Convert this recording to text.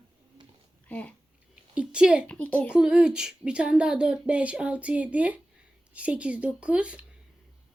He. 2. İki. Okul 3. Bir tane daha 4, 5, 6, 7, 8, 9.